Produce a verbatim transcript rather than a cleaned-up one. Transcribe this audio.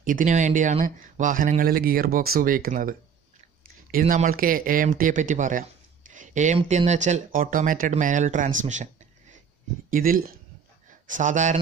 ഇതിനു വേണ്ടിയാണ് വാഹനങ്ങളിൽ ഗിയർ ബോക്സ് ഉപയോഗിക്കുന്നത്. ഇനി നമ്മൾക്ക് എ എം ടിയെ പറ്റി പറയാം. A M T എന്ന് വെച്ചാൽ automated manual transmission. ഇതിൽ സാധാരണ.